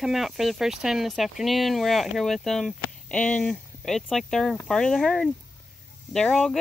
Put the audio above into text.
Come out for the first time this afternoon. We're out here with them, and it's like they're part of the herd. They're all good.